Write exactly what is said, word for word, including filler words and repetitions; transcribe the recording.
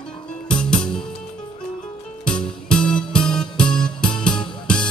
(no speech)